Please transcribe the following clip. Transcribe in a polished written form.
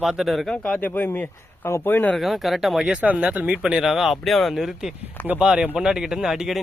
பார்த்துட்டு இருக்கான். கார்த்தியை போய் அங்கே போயின்னு இருக்கான். கரெக்டாக மகேஷ் தான் அந்த நேரத்தில் மீட் பண்ணிடுறாங்க. அப்படியே அவனை நிறுத்தி, இங்கே பாரு, என் பொண்டாட்டி கிட்ட இருந்து அடிக்கடி.